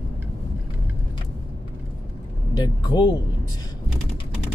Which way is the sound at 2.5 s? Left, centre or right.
Centre.